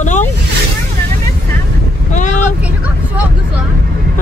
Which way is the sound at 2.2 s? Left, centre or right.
Left.